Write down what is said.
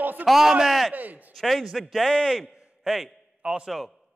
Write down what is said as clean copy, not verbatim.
Comment. Change the game. Hey, also,